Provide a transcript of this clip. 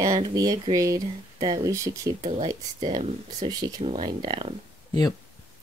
And we agreed that we should keep the lights dim so she can wind down. Yep.